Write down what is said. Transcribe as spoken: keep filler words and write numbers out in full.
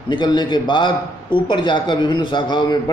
निकलने के बाद ऊपर जाकर विभिन्न शाखाओं में।